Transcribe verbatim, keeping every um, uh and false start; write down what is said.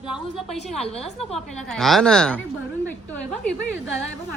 ब्लाऊजला पैसे घालवायलाच नको आपल्याला काय. हा ना. अरे भरून भेटतोय बघ, हे बघ, गळा आहे बघ.